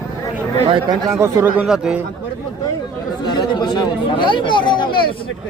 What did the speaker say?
बायकांच्या अंगावर सुरू घेऊन जातोय.